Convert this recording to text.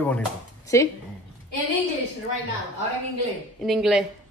Bonito. ¿Sí? In English right now. Ahora en inglés. En inglés.